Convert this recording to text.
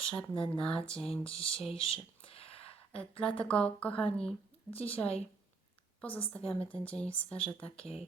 Potrzebne na dzień dzisiejszy. Dlatego, kochani, dzisiaj pozostawiamy ten dzień w sferze takiej.